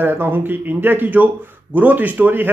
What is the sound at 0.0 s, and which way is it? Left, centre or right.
Speech, right.